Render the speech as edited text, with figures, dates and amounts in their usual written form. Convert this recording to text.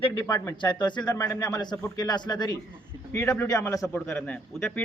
प्रत्येक डिपार्टमेंट, चाहे तहसीलदार मॅडमने आम्हाला सपोर्ट केला असला तरी PWD आम्हाला सपोर्ट करत नाही. उद्या.